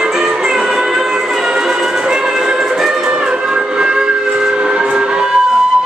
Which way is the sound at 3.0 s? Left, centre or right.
Right.